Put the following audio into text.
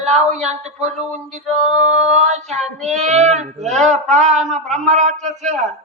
లావు ఎంత పొరుగు ఉందిరో స్వామి. ఏ పా, ఆమె బ్రహ్మరాక్షసి.